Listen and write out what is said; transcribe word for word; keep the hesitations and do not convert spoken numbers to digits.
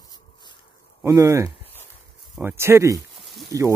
오늘 어, 체리, 이게.